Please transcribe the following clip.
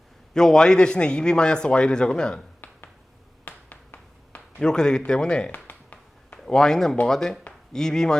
요 y 대신에 2b-y를 적으면 이렇게 되기 때문에 y는 뭐가 돼? 2b.